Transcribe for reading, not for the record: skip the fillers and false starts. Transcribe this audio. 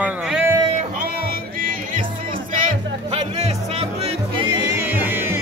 होंगी इससे हल सबकी।